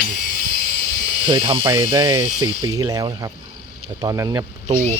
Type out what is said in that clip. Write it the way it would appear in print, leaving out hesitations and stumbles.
เคยทำไปได้ 4 ปีที่แล้วนะครับ แต่ตอนนั้นเนี่ยตู้